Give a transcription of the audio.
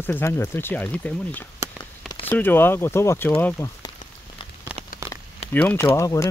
삶이 어떨지 알기 때문이죠. 술 좋아하고 도박 좋아하고 유흥 좋아하고.